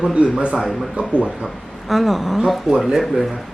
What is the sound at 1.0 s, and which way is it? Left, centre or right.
Speech, right.